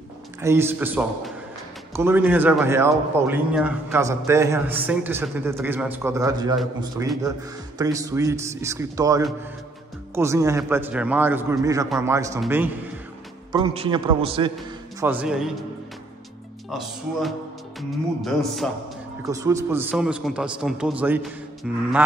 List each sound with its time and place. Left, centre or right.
0.4 s a man's voice: centre
15.0 s a man's voice: centre
17.7 s a man's voice: centre
19.2 s a man's voice: centre